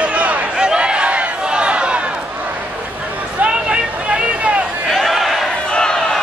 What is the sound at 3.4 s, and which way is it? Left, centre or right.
Vehicle, centre.